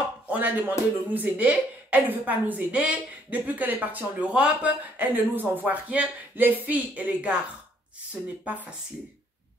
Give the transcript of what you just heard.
On a demandé de nous aider. Elle ne veut pas nous aider. Depuis qu'elle est partie en Europe, elle ne nous envoie rien. Les filles et les gars, ce n'est pas facile.